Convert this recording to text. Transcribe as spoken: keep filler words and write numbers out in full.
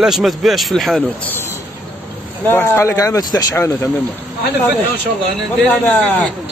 علاش ما تبيعش في الحانوت؟ واحد قال لك علاه ما تفتحش حانوت عمي. أنا فتحه ان شاء الله، أنا ندير.